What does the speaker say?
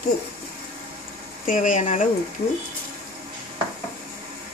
உப்பு தேவையான அளவு உப்பு.